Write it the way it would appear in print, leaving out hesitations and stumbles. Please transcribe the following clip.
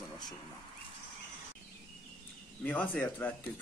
Azonosulnak. Mi azért vettük.